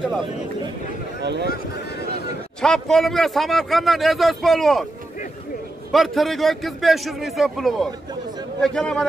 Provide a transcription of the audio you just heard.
Chap qo'limga Samarqanddan E'zoz polvon. Bir tirik ho'kiz 500 ming so'm puli bor. Ikkala mana.